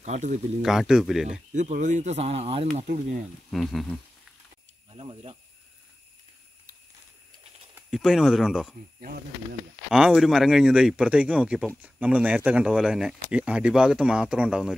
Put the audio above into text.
കാട്ടുതിപ്പിലി. കാട്ടുതിപ്പിലി അല്ലേ? ഇത് പ്രകൃതിത്തെ സാധനം, ആരും നട്ടുപിടിക്കുന്നതല്ല. നല്ല മധുരം. ഇപ്പം അതിന് മധുരമുണ്ടോ? ആ ഒരു മരം കഴിഞ്ഞത് ഇപ്പുറത്തേക്ക് നോക്കിയപ്പം നമ്മൾ നേരത്തെ കണ്ട പോലെ തന്നെ ഈ അടിഭാഗത്ത് മാത്രം ഉണ്ടാകുന്ന.